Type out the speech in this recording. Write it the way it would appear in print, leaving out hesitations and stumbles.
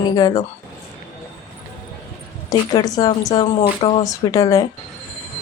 निघालो. तिकडचं आमचं मोठं हॉस्पिटल आहे.